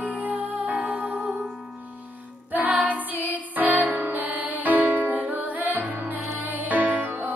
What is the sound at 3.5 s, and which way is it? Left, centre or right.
Music, right.